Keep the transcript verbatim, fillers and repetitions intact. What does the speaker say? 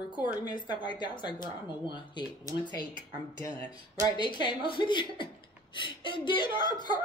Recording and stuff like that. I was like, girl, I'm a one hit, one take, I'm done. Right? They came over there and did our part.